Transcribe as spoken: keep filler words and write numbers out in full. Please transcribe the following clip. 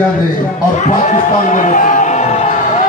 دے اور پاکستان دے۔